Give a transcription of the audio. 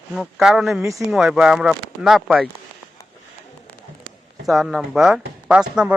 কোনো কারণে মিসিং হয় বা আমরা না পাই। 4 নাম্বার। 5 নাম্বার।